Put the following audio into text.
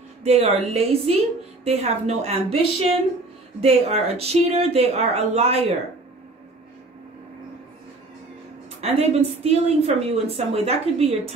They are lazy. They have no ambition. They are a cheater. They are a liar. And they've been stealing from you in some way. That could be your